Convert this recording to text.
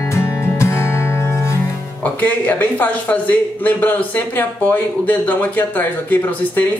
Ok? É bem fácil de fazer, lembrando, sempre apoie o dedão aqui atrás, ok? Pra vocês terem